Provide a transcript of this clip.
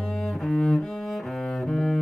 (no speech)